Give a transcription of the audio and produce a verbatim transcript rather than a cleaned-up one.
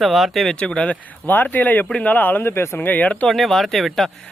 வார்த்தையை வச்சக்கூடாது. வார்த்தையில எப்படி இருந்தாலும் அளந்து பேசணுங்க. எடுத்த உடனே வார்த்தையை விட்டா.